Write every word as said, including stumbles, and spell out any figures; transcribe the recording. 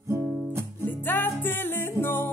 Les dates et les noms.